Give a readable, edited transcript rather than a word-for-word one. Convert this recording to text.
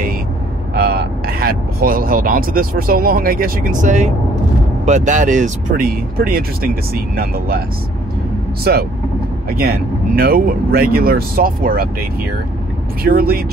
They had held on to this for so long, I guess you can say. But that is pretty interesting to see nonetheless. So, again, no regular software update here, purely